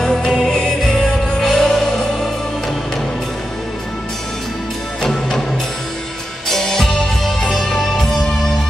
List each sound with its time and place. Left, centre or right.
0.0 s music: centre
5.0 s music: centre
6.5 s music: centre